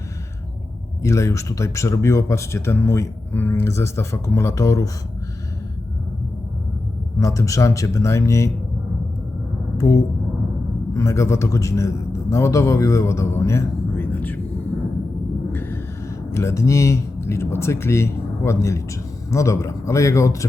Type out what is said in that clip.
Ile już tutaj przerobiło, patrzcie, ten mój zestaw akumulatorów na tym szancie bynajmniej pół megawattogodziny naładował i wyładował, nie? Widać. Ile dni, liczba cykli, ładnie liczy. No dobra, ale jego odczep.